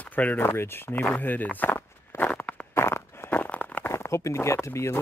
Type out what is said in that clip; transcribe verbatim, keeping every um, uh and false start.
Predator Ridge neighborhood is hoping to get to be a little.